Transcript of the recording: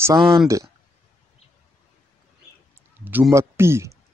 Sunday, Jumapili.